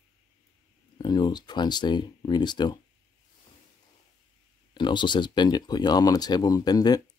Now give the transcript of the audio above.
And you'll try and stay really still. And it also says bend it, put your arm on the table and bend it.